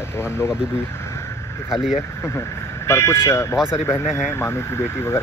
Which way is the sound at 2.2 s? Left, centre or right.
Left.